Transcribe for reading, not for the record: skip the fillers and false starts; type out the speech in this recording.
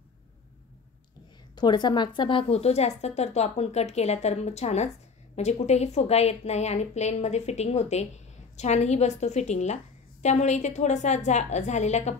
थोडासा मागचा भाग होतो जास्त, तर तो आपण कट केला तर मग छानच, म्हणजे कुठेही फुगा येत नाही आणि प्लेनमध्ये फिटिंग होते, छानही बसतो फिटिंगला. त्यामुळे इथे थोडासा झालेला कपडा.